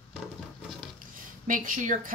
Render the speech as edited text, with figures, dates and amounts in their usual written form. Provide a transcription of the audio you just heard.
Make sure you're